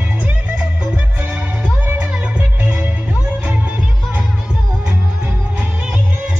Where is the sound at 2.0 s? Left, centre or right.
Right.